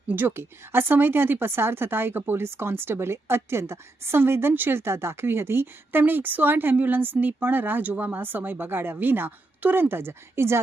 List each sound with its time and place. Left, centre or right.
0.1 s a woman's voice: right